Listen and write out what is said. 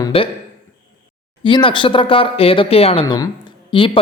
ഈ നക്ഷത്രക്കാർ ഏതൊക്കെയാണെന്നും ഈ